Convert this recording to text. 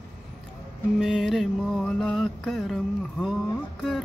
मेरे मौला करम हो कर।